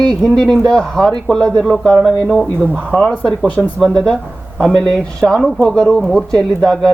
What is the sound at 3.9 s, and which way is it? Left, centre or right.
Speech, centre.